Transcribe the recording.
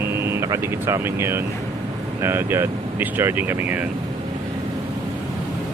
Nakadikit sa amin ngayon. Nag-discharging kami ngayon.